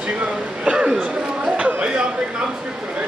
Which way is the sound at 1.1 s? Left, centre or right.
Right.